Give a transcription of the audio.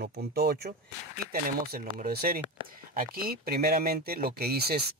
1.8 y tenemos el número de serie. Aquí primeramente lo que hice es